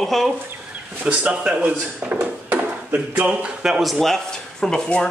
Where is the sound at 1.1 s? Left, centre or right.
Centre.